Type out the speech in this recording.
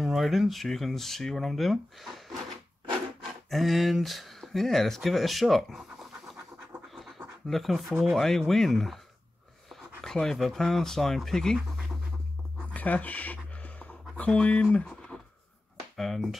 Right in so you can see what I'm doing. And yeah, let's give it a shot. Looking for a win. Clover, pound sign, piggy, cash, coin, and